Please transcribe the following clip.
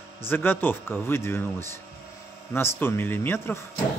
Заготовка выдвинулась на 100 миллиметров.